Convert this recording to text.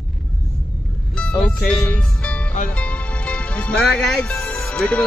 Okay. Bye guys, beautiful.